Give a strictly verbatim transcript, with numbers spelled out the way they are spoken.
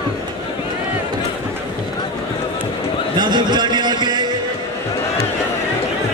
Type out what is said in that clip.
नाजुक चांडिया के।